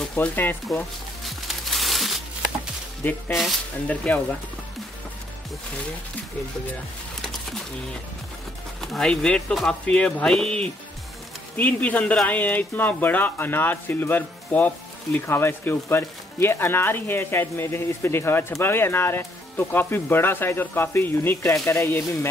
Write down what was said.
तो खोलते हैं इसको, देखते हैं अंदर क्या होगा। कुछ है क्या टेप वगैरह नहीं है भाई। वेट तो काफ़ी है भाई, 3 पीस अंदर आए हैं। इतना बड़ा अनार, सिल्वर पॉप लिखा हुआ है इसके ऊपर। ये अनार ही है शायद, मेरे इस पे लिखा हुआ छपा हुआ अनार है। तो काफ़ी बड़ा साइज और काफ़ी यूनिक क्रैकर है ये भी।